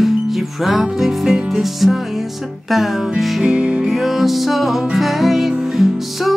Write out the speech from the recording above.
You probably think this song is about you. You're so vain, so.